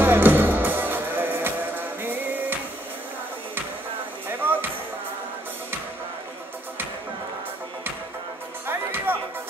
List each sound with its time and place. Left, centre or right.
0.0 s music: right
4.3 s music: right
8.6 s music: right